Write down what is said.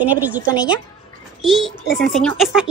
Tiene brillito en ella. Y les enseño esta.